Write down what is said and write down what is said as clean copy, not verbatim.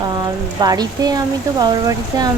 বাড়িতে আমি তো বাবার বাড়িতে।